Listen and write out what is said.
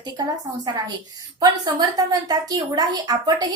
प्रत्येकाला संसार आहे. पण समर्थ म्हणतात की एवढाही आपटही.